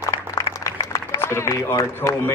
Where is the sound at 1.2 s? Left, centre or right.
Left.